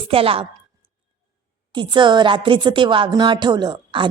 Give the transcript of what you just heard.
त्याला तिचं रात्रीचं ते वागणं आठवलं. आणि.